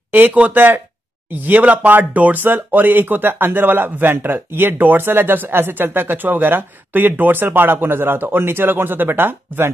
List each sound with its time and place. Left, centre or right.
0.1 s speech: right